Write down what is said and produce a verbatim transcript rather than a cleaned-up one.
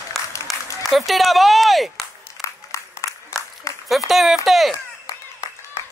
Fifty டா பாய். Fifty fifty.